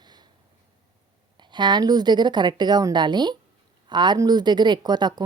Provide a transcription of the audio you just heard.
Hand loose దగ్గర కరెక్ట్గా ఉండాలి. ఆర్మ్ లూజ్ దగ్గర ఎక్కువ తక్కువ.